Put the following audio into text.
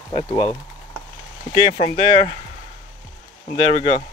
Tai tuolla. We came from there, and there we go.